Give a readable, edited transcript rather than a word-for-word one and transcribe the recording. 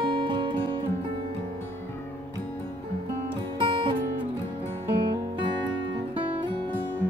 (no speech)